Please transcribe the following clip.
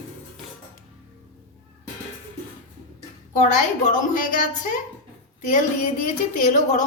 কড়াই গরম হয়ে গেছে, তেল দিয়ে দিয়েছি, তেলও গরম।